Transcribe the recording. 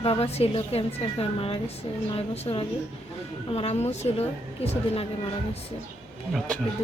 বাবা ছিল, ক্যান্সার হয়ে মারা গেছে 9 বছর আগে। আমার আম্মু ছিল, কিছুদিন আগে মারা গেছে। আচ্ছা।